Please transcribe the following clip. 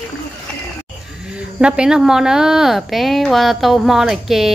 Nó bé nó mò nữa bé qua tàu mò lại chè.